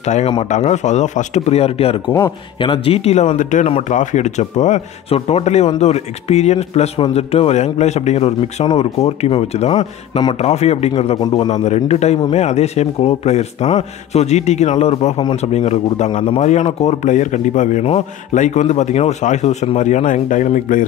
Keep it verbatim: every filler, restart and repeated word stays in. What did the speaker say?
தயங்க மாட்டாங்க. ஸோ அதுதான் ஃபஸ்ட்டு ப்ரியாரிட்டியாக இருக்கும். ஏன்னா ஜிடியில் வந்துட்டு நம்ம ட்ராஃபி அடித்தப்போ ஸோ டோட்டலி வந்து ஒரு எக்ஸ்பீரியன்ஸ் ப்ளஸ் வந்துட்டு ஒரு யங் பிளேயர்ஸ் அப்படிங்கிற ஒரு மிக்ஸான ஒரு கோர் டீமை வச்சு தான் நம்ம ட்ராஃபி அப்படிங்கிறத கொண்டு வந்தோம். அந்த ரெண்டு டைமுமே அதே same core players தான். ஸோ ஜிடிக்கு நல்ல ஒரு பர்ஃபார்மன்ஸ் அப்படிங்கிறத கொடுத்தாங்க. அந்த மாதிரியான கோர் பிளேயர் கண்டிப்பாக வேணும். லைக் வந்து பார்த்தீங்கன்னா ஒரு சாய் சுதர்சன் மாதிரியான young dynamic players.